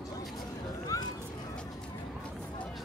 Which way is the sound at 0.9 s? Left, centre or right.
Left.